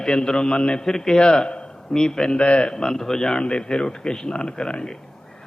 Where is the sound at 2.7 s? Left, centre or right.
Centre.